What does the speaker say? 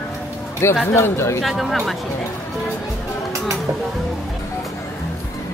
내가 무슨 말인지 알겠지? 깔끔한 맛이네. 응.